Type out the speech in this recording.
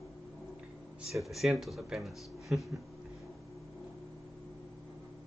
700 apenas.